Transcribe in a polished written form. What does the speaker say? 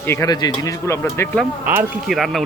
এখানে যে জিনিসগুলো আমরা দেখলাম, আর কি কি রান্না।